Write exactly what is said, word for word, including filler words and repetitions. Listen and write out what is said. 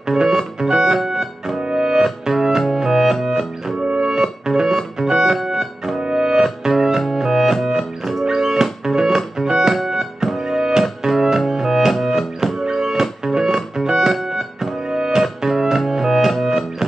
(no speech)